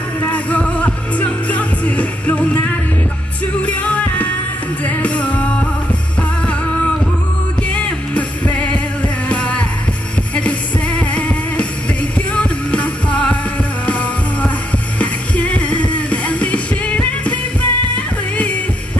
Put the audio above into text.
라고 어떤 것들로 나를 감추려 한대도. Oh, give me failure. As you said that you know my heart, oh, I can't end this shit.